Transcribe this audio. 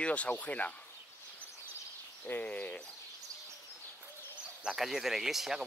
A Ugena. La calle de la iglesia.